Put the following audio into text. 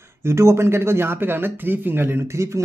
YouTube open करने के बाद यहाँ पे करना है थ्री फिंगर लेना, थ्री फिंगर।